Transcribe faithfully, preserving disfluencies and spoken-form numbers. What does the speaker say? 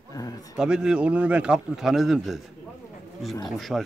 Evet. Tabii dedi, oğlunu ben kaptım tanıdım dedi. Bizim komşu.